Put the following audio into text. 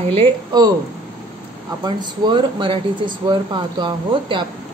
राहिले अ. आपण स्वर, मराठीचे स्वर पाहतो आहोत. त्या.